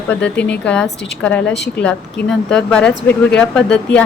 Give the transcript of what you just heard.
पद्धतीने गळा स्टिच करायला शिकलात की नंतर बऱ्याच वेगवेगळ्या पद्धती.